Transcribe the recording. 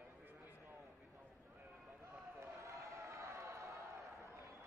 We know everybody, but.